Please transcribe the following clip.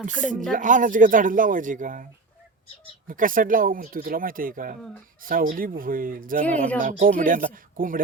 आणायची का झाडं लावायची का? मी कशासाठी लावा म्हणतोय तुला माहिती आहे का? सावली होईल जनावरांना, कोंबड्यांना. कोंबड्या.